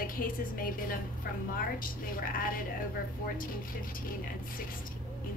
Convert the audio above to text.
The cases may have been from March. They were added over 14, 15, and 16.